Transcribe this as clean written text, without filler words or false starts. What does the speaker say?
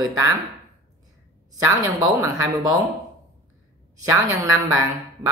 18. 6 nhân 4 bằng 24. 6 nhân 5 bằng.